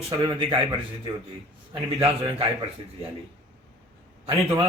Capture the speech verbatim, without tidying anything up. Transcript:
लोकसभेमध्ये काय परिस्थिती होती आणि विधानसभेत काय परिस्थिती झाली आणि तुम्हाला.